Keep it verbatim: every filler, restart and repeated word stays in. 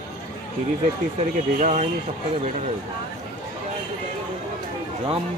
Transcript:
তিরিশ একত্রিশ তারিখে দীঘা হয়নি, সব থেকে বেটার হয়েছে। জাম।